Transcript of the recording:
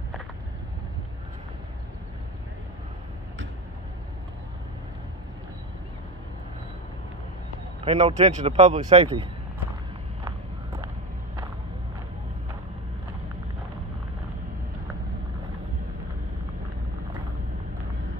Pay no attention to public safety.